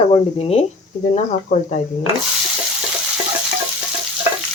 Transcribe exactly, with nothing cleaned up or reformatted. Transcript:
ತಗೊಂಡಿದ್ದೀನಿ, ಇದನ್ನು ಹಾಕ್ಕೊಳ್ತಾ ಇದ್ದೀನಿ.